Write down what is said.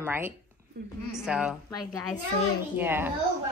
Right? Mm-hmm. So, like I said. Yeah.